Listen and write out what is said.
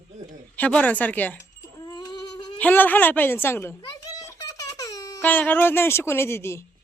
ह्या पोरांसारख्या. ह्यांना हाणाय पाहिजे चांगलं. काय ना काय रोज नवीन शिकून येते ती.